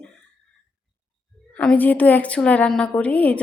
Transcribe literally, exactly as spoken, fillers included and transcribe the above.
আমি যেহেতু এক চুলায় রান্না করি, এই।